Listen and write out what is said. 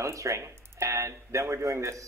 Own string, and then we're doing this.